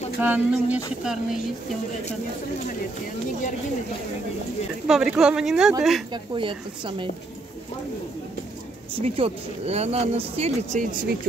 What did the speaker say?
Канны у меня шикарные есть, девушка. Вам реклама не надо? Смотрите, какой этот самый цветет. Она настелится и цветет.